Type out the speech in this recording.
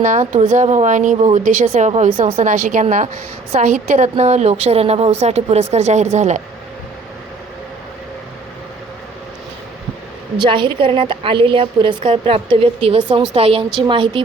तुळजाभवानी बहुउद्देशीय सेवाभावी संस्था नाशिक यांना साहित्यरत्न लोकशाहीर अण्णाभाऊ साठे पुरस्कार जाहीर झाला आहे. जाहीर करण्यात आलेल्या पुरस्कार प्राप्त व्यक्ती व संस्था यांची माहिती.